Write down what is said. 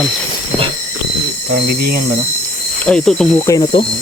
Parang libingan ba, no? Ay, ito, itong hukay na to.